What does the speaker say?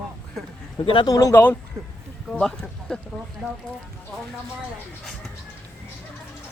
Huwag ka natulong doon. Ba? Coke daw, coke. Oo naman.